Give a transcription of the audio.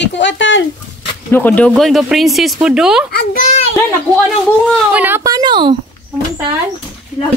Ikuatal. Lo, kudogon ko princess pud oh. Agay. Lan, nakuha ng bunga. Oh, napa no? Amantal.